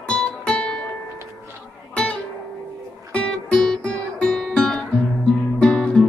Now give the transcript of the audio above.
(no speech)